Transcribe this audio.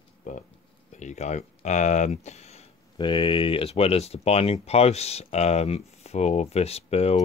But there you go. As well as the binding posts for this build.